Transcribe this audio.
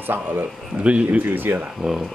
Some alert in future lah.